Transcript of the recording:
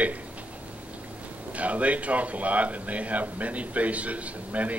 Now they talk a lot and they have many faces and many